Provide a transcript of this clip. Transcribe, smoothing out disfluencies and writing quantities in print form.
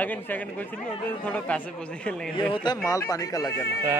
लगन शगन कुछ नहीं होता, तो थोड़ा पैसे पूसे के लेन। ये होता है माल पानी का लगन।